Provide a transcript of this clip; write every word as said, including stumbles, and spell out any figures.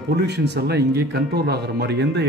Pollutions எல்லாம் இங்கே control ஆகிற மாதிரி எந்த.